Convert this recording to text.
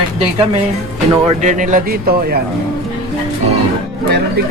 Birthday kami, ino-order nila dito, yan. Oh. Meron din.